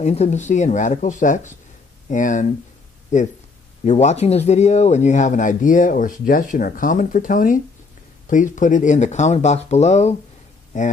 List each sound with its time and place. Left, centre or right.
0.0 s speech: left
3.8 s speech: left